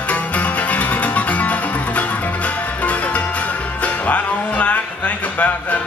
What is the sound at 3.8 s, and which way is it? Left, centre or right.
Music, left.